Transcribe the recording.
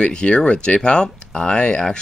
Here with JPOW, I